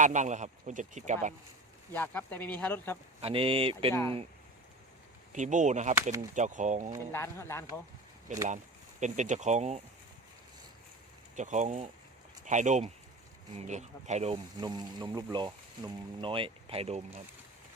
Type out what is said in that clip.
านบ้างเหรอครับ คุณจะคิดกลับบ้าน อยากครับแต่ไม่มีค่ารถครับ อันนี้เป็นพี่บู้นะครับ เป็นเจ้าของ เป็นร้านเขาร้านเขา เป็นร้าน เป็นเจ้าของพลายโดมพลายโดมหนุ่มหนุ่มรูปหล่อหนุ่มน้อยพลายโดมครับ